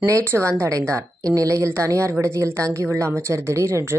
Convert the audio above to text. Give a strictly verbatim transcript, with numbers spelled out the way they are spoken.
நேற்று வந்தடைந்தார். இந்நிலையில் தனியார் விடுதியில் தங்கியுள்ள அமைச்சர் திடீரென்று.